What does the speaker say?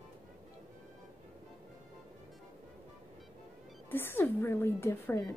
This is really different.